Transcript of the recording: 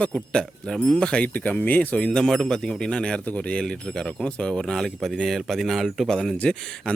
குட்டை, ரொம்ப ஹைட்டு கம்மி. ஸோ இந்த மாடும் பார்த்திங்க அப்படின்னா நேரத்துக்கு ஒரு 7 லிட்டர் கறக்கும். ஸோ ஒரு நாளைக்கு 17, 14 to 15 அந்த.